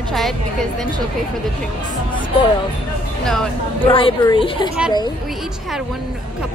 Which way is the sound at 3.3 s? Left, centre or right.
Centre.